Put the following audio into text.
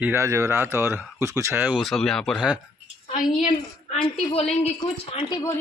हीरा जेवरात और कुछ कुछ है, वो सब यहाँ पर है। ये आंटी बोलेंगी कुछ, आंटी बोली।